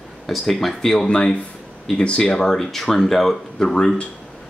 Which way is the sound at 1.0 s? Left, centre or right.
Left.